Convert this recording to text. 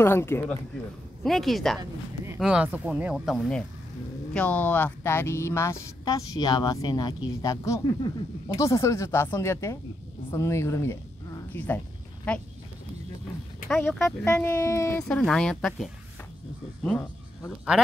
らんけ。ね、キジタ。うん、あそこね、おったもんね。今日は二人いました。幸せなキジタくん。お父さん、それちょっと遊んでやって。そのぬいぐるみで。キジタ。はい。はい、よかったね。それ何やったっけ？ん？あら。